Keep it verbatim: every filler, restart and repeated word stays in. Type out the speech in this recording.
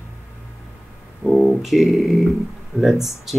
Okay, let's change.